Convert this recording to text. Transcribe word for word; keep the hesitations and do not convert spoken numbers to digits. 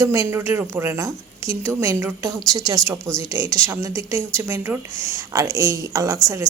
Main রোডের উপরে না, কিন্তু মেন রোডটা হচ্ছে জাস্ট অপোজিটে। এটা সামনের দিকটাই হচ্ছে মেন রোড, আর এই আল আকসা।